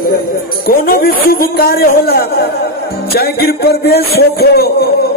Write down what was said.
कोनो भी शुभ कार्य होला, चाहे गृह प्रवेश हो।